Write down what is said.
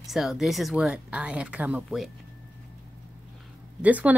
So this is what I have come up with. This one